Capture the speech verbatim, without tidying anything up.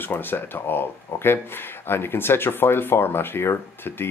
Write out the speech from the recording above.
Just going to set it to all, okay? And you can set your file format here to D.